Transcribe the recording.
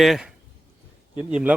กินอิ่มแล้ว